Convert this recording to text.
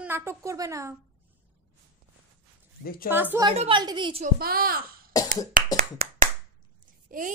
নাটক করবে না। দেখছো, পাসওয়ার্ডও পাল্টে দিয়েছো, বাহ। এই।